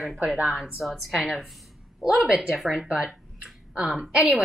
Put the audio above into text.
And put it on. So it's kind of a little bit different, but anyway.